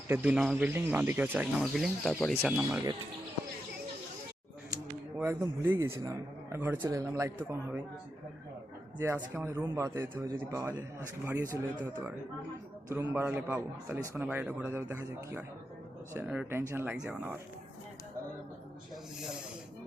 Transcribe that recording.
এটা 2 নম্বর বিল্ডিং, বাঁ দিকে হচ্ছে 1 নম্বর বিল্ডিং, তারপর এই 4 নম্বর গেট। ও একদম ভুলেই গিয়েছিলাম, আর ঘরে চলে এলাম, লাইট তো কম হবে। যে আজকে আমাদের রুম বাড়াতে যেতে হবে যদি পাওয়া যায়, আজকে বাড়িও চলে যেতে হতে পারে। তো রুম বাড়ালে পাবো, তাহলে ইস্কনের বাইরেটা ঘোরা যাবে, দেখা যাক কী হয়। সে টেনশন লাগছে এখন আবার।